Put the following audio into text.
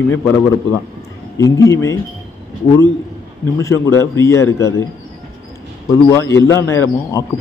பரபரப்பு தான். எங்கேயுமே ஒரு நிமிஷம் கூட ஃப்ரீயாக இருக்காது. பொதுவாக எல்லா நேரமும்.